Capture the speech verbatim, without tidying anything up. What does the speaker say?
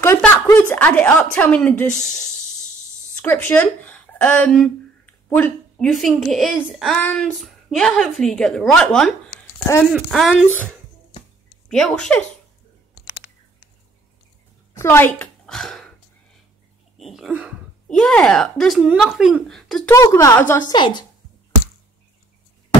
Go backwards, add it up, tell me in the description um, what you think it is, and yeah, hopefully you get the right one. Um, and yeah, watch this. It's like, yeah, there's nothing to talk about, as I said.